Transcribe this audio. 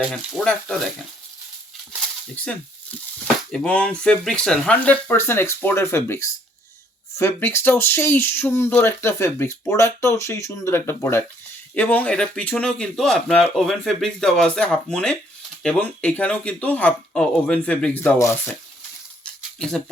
দেখেন প্রোডাক্টটা দেখেন, দেখছেন? এবং ফেব্রিক্সটা 100% এক্সপোর্টের ফেব্রিক্স, ফেব্রিক্সটাও সেই সুন্দর একটা ফেব্রিক্স, প্রোডাক্টটাও সেই সুন্দর একটা প্রোডাক্ট। এবং এটা পিছনেও কিন্তু আপনার ওভেন ফেব্রিক্স দেওয়া আছে হাফ মুনে, এবং এখানেও কিন্তু half oven fabrics দেওয়া আছে। ঠিক আছে?